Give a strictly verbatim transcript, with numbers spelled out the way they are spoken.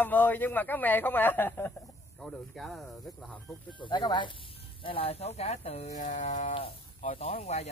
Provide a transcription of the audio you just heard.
Mười nhưng mà cá mè không à. Câu được cá là rất là hạnh phúc, rất là đây các bạn. Đây là số cá từ hồi tối hôm qua giờ.